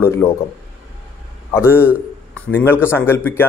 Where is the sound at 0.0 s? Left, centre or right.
Centre.